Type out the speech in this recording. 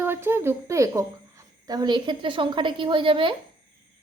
হচ্ছে যুক্ত একক। তাহলে এক্ষেত্রে সংখ্যাটা কি হয়ে যাবে?